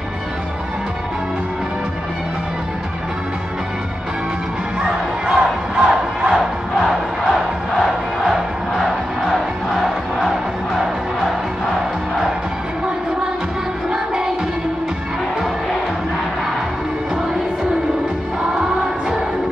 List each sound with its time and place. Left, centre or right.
4.8 s crowd: centre
13.8 s music: centre
18.5 s music: centre